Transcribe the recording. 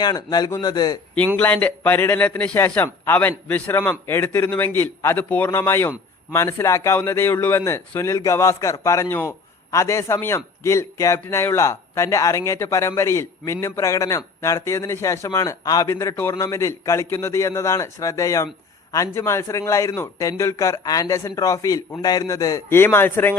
നൽകുന്നത്. ഇംഗ്ലണ്ട് പര്യടനത്തിന് ശേഷം അവൻ വിശ്രമം എടുത്തിരുന്നുവെങ്കിൽ അത് പൂർണ്ണമായും മനസ്സിലാക്കാവുന്നതേയുള്ളൂവെന്ന് സുനിൽ ഗവാസ്കർ പറഞ്ഞു. അതേസമയം ഗിൽ ക്യാപ്റ്റനായുള്ള തന്റെ അരങ്ങേറ്റ പരമ്പരയിൽ മിന്നും പ്രകടനം നടത്തിയതിനു ശേഷമാണ് ആഭ്യന്തര ടൂർണമെന്റിൽ കളിക്കുന്നത് എന്നതാണ് ശ്രദ്ധേയം. 5 മത്സരങ്ങളായിരുന്നു ടെണ്ടുൽക്കർ ആൻഡേഴ്സൺ ട്രോഫിയിൽ ഉണ്ടായിരുന്നത്. ഈ മത്സരങ്ങൾ.